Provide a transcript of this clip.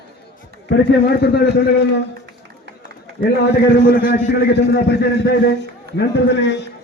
ಪರಿಚಯ ಮಾಡಿಕೊಡ್ತಾ ಇದೆ ತಂಡಗಳನ್ನು. ಎಲ್ಲ ಆಟಗಾರರ ಮೂಲಕ ಅತಿಥಿಗಳಿಗೆ ತಂಡದ ಪರಿಚಯ ನಡೀತಾ ಇದೆ. ನಂತರದಲ್ಲಿ.